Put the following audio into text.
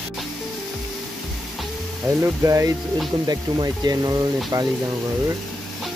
Hello guys, welcome back to my channel Nepali Gaunghar.